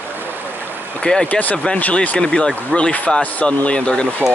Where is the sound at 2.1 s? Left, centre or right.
Centre.